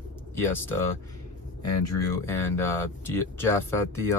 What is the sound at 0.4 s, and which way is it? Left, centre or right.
Speech, centre.